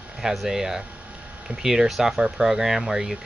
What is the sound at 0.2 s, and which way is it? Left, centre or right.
Speech, centre.